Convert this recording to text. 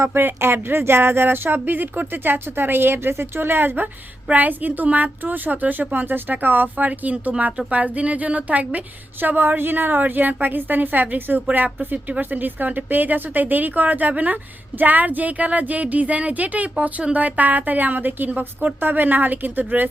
শপের অ্যাড্রেস। যারা যারা সব ভিজিট করতে চাচ্ছ, তারা এই অ্যাড্রেসে চলে আসবা। প্রাইস কিন্তু মাত্র 1750 টাকা। অফার কিন্তু মাত্র 5 দিনের জন্য থাকবে। সব অরিজিনাল অরিজিনাল পাকিস্তানি ফ্যাব্রিক্সের উপরে আপ টু 50% ডিসকাউন্টে পেয়ে যাচ্ছ, তাই দেরি করা যাবে না। যার যে কালার, যে ডিজাইনে যেটাই পছন্দ হয়, তাড়াতাড়ি আমাদের ইনবক্স করতে হবে, না হলে কিন্তু ড্রেস।